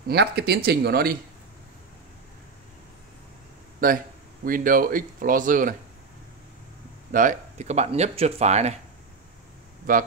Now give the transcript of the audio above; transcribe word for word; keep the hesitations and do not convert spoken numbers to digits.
Ngắt cái tiến trình của nó đi. Đây, Windows Explorer này. Đấy, thì các bạn nhấp chuột phải này và.